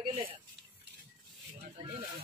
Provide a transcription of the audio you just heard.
गेले।